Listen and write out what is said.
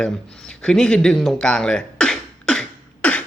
ม คือนี่คือดึงตรงกลางเลย